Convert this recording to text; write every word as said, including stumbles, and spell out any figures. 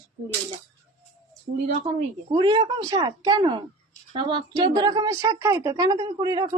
কুড়ি না, কুড়ি রকম হয়ে গেছে। কুড়ি রকম শাক কেন? তারপর কি চোদ্দ রকমের শাক খাই তো, কেন তুমি কুড়ি রকম?